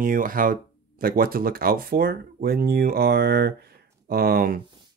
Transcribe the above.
You how, like, what to look out for when you are